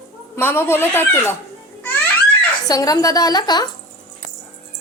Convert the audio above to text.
मामा बोलवतात तुला. संग्राम दादा आला का?